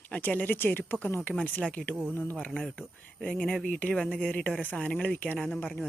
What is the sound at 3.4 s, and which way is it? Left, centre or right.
Speech, centre.